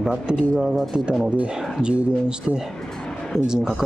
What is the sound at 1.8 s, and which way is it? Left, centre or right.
Speech, centre.